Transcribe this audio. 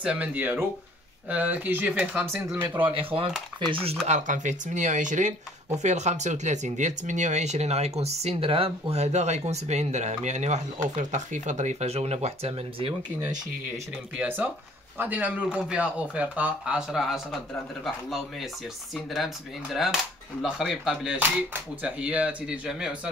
الثمن ديالو. كيجي فيه 50 المترو الاخوان، فيه جوج الأرقام، فيه 28 وفيه ال 35. ديال 28 غيكون 60 درهم وهذا غيكون 70 درهم، يعني واحد ال oferta خفيفة ظريفة جاونا بواحد الثمن مزيون. كاينه شي 20 pièce غادي نعملوا لكم فيها oferta 10 10 درهم الربح، اللهم يسر، 60 درهم 70 درهم والآخر يبقى بلاشي. وتحياتي للجميع.